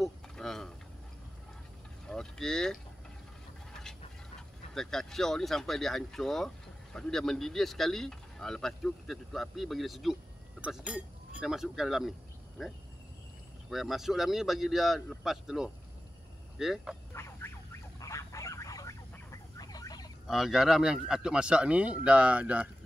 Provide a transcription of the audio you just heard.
Ha. Okey. Kita kacau ni sampai dia hancur. Lepas tu dia mendidih sekali. Ha, lepas tu kita tutup api bagi dia sejuk. Lepas sejuk, kita masukkan dalam ni. Eh? Supaya masuk dalam ni bagi dia lepas telur. Okey. Garam yang atuk masak ni dah.